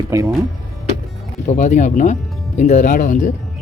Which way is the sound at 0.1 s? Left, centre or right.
Centre.